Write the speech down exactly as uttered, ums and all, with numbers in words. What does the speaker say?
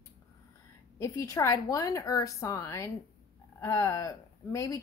If you tried one earth sign, uh, maybe